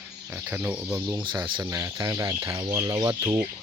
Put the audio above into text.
ทนุบำรุงศาสนาทางด้านถาวรวัตถุ